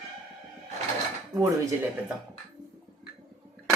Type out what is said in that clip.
3 whistle వేపిద్దాం.